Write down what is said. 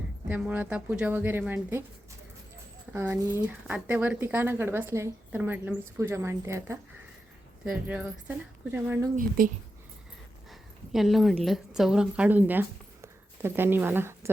त्यामुळं आता पूजा वगैरे मांडते. आणि आत्यावरती कानाकडे बसले, तर म्हटलं मीच पूजा मांडते आता. तर चला, पूजा मांडून घेते. यांना म्हटलं चौरंग काढून द्या, तर त्यांनी मला.